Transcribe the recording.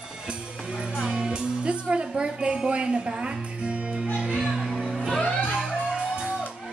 This is for the birthday boy in the back.